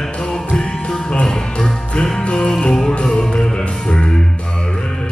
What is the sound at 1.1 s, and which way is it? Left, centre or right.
Music, left.